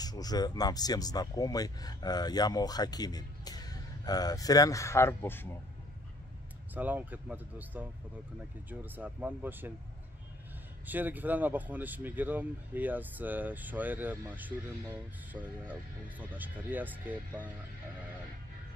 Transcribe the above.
Уже нам всем знакомый Ямо Хакими. فعلا حرف با شما. سلام خدمت دوستان، خدا کنه که جور صحتمند باشین. شعر که فعلا ما با خونش می‌گیرم ای از شاعر مشهور ما، شاعر استاد اشقری است که با.